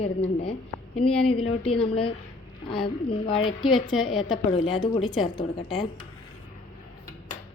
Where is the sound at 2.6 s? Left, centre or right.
Centre.